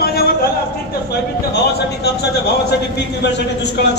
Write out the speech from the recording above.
माझ्यावर झाला असतील त्या सोयाबीनच्या भावासाठी, कापसाच्या भावासाठी, पीक विम्यासाठी, दुष्काळासाठी.